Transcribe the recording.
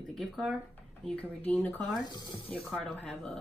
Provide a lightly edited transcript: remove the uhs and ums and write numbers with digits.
The gift card, and you can redeem the card. Your card will have a